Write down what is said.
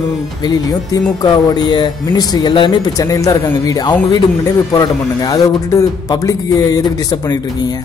வெளியிலையும் திமுகவுடைய மினிஸ்டர் எல்லாருமே இப்போ சென்னையில் தான் இருக்காங்க. வீடு அவங்க வீடு முன்னாடியே போய் போராட்டம் பண்ணுங்க. அதை விட்டுட்டு பப்ளிக் எதுக்கு டிஸ்டர்ப் பண்ணிட்டு இருக்கீங்க?